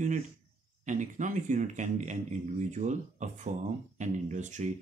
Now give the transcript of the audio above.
An economic unit can be an individual, a firm, an industry.